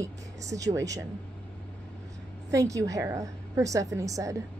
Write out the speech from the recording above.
Situation. Thank you, Hera, Persephone said.